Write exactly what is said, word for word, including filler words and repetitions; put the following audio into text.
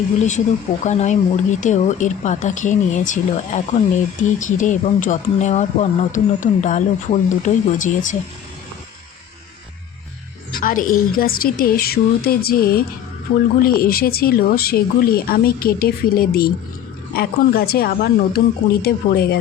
এগুলি শুধু পোকা নয়, মুরগিতেও এর পাতা খেয়ে নিয়েছিল। এখন নেট দিয়ে ঘিরে এবং যত্ন নেওয়ার পর নতুন নতুন ডাল ও ফুল দুটোই গজিয়েছে। আর এই গাছটিতে শুরুতে যে ফুলগুলি এসেছিল সেগুলি আমি কেটে ফেলে দিই। এখন গাছে আবার নতুন কুঁড়িতে ভরে গেছে।